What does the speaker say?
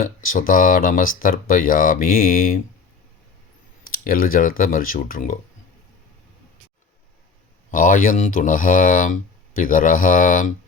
சுதா நமஸ்தர்ப்பயாமி. எள்ளு ஜலத்தை மறிச்சு விட்ருங்கோ. ஆயந்துனஹ பிதரஹ.